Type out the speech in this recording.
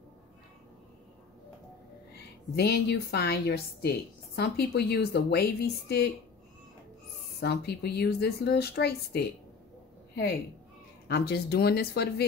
Then you find your stick. Some people use the wavy stick. Some people use this little straight stick. Hey, I'm just doing this for the video.